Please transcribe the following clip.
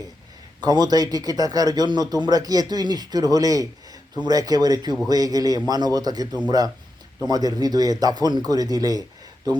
ক্ষমতায় টিকে থাকার জন্য তোমরা কি এতই নিষ্ঠুর হলে? তোমরা একেবারে চুপ হয়ে গেলে, মানবতাকে তোমরা তোমাদের হৃদয়ে দাফন করে দিলে।